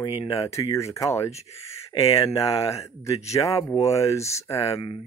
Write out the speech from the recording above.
2 years of college. And the job was